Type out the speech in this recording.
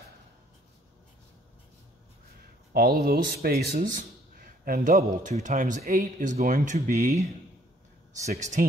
All of those spaces and double. 2 times 8 is going to be 16.